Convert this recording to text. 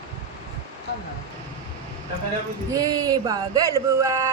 हे बागल बुवा.